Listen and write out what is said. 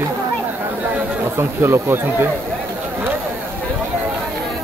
ଅସଂଖ୍ୟ ଲୋକ ଅଛନ୍ତି।